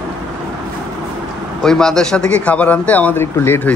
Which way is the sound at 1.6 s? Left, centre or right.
Centre.